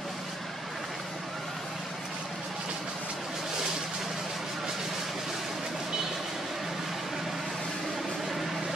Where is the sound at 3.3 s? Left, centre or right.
Centre.